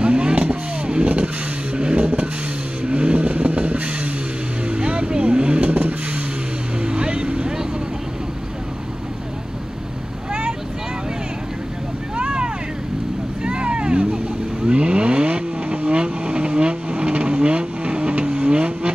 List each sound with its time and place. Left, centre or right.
0.0 s vehicle: right
5.7 s vehicle: right
6.8 s vehicle: right
12.2 s vehicle: right